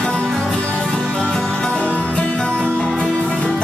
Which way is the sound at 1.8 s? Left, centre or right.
Left.